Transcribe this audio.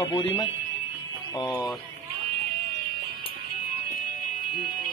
बोरी में। और।